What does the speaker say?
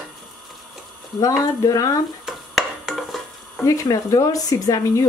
و دارم یک مقدار سیب زمینی.